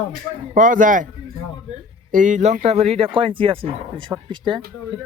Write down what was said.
পাওয়া যায়। এই লং টাইপের এটা কয় ইঞ্চি আছে এই শর্ট পিসটা?